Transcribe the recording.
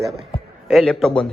ભાઈ, એ લેપટોપ બંધ.